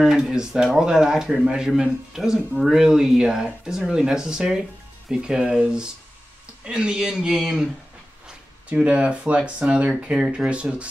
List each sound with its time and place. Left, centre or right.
0.0 s speech: centre
8.6 s speech: right